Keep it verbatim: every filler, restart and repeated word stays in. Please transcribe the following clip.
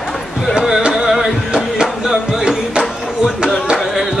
Hina kai.